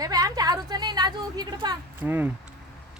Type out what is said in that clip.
नाही बाई, आमच्या आरूचं नाही नाजूक, इकडे पहा.